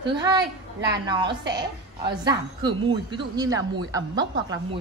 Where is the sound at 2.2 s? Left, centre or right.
Centre.